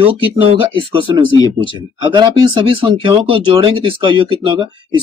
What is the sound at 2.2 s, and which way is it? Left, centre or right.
Speech, right.